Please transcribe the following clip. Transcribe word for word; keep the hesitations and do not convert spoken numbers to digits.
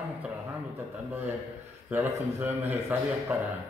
Estamos trabajando, tratando de crear las condiciones necesarias para